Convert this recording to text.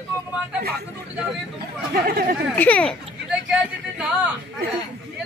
தூங்க மாட்டேன், பக்கத்து வீட்டுக்காரரையும் தூங்க மாட்டேன். இதை கேட்டுட்டு நான்.